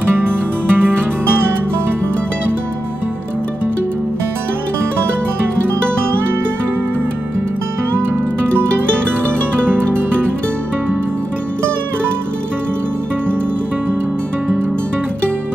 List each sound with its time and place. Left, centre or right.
0.1 s music: right